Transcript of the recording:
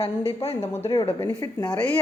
கண்டிப்பாக இந்த முதிரையோட பெனிஃபிட் நிறைய.